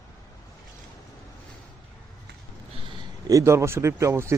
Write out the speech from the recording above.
এই দরবার শরীফটি অবস্থিত।